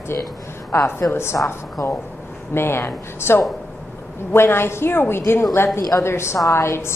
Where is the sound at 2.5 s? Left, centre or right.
Left.